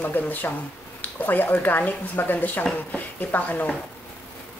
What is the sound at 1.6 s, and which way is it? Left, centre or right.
A woman's voice, left.